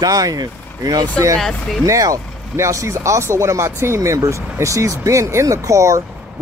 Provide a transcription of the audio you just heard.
Dying. You know what I'm saying? So nasty. Now she's also one of my team members, and she's been in the car.